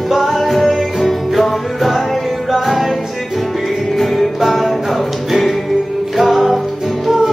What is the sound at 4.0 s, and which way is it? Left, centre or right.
Music, centre.